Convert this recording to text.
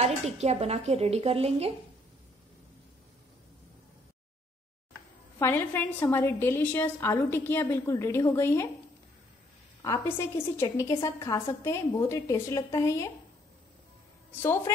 सारी टिक्कियाँ बना के रेडी कर लेंगे। फाइनल फ्रेंड्स, हमारी डिलीशियस आलू टिक्कियाँ बिल्कुल रेडी हो गई है। आप इसे किसी चटनी के साथ खा सकते हैं, बहुत ही टेस्टी लगता है ये। सो।